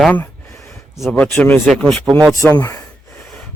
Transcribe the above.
Zobaczymy z jakąś pomocą.